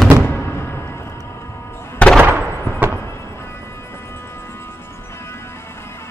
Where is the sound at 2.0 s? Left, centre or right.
Centre.